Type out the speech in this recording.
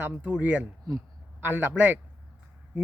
ทำทุเรียน อันดับแรก